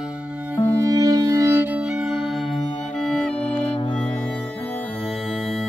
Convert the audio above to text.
(no speech)